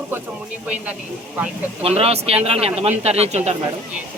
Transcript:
కొంచెం మునిగిపోయిందని వాళ్ళు చెప్తున్నారు. పునరావాస కేంద్రాలకు ఎంతమంది తరలించి ఉంటారు మేడం?